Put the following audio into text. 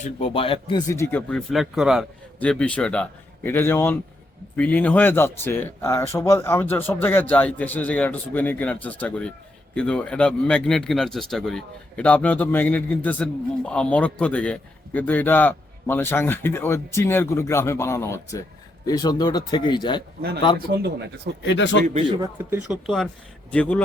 শিল্প বা এথনিসিটিকে রিফ্লেক্ট করার যে বিষয়টা, এটা যেমন বিলীন হয়ে যাচ্ছে। আমি সব জায়গায় যাই, দেশের জায়গায় একটা সুভেনির কেনার চেষ্টা করি, কিন্তু এটা ম্যাগনেট কেনার চেষ্টা করি। এটা আপনি হয়তো ম্যাগনেট কিনতেছেন মরক্কো থেকে, কিন্তু এটা মানে সাংহাই, চীনের কোনো গ্রামে বানানো হচ্ছে। এই সন্দেহটা থেকেই যায়। না, সন্দেহ না, এটা সত্য। এটা সত্য। বেশিরভাগ ক্ষেত্রেই সত্য। আর যেগুলো